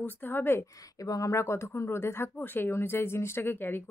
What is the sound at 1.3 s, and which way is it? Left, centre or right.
Speech, left.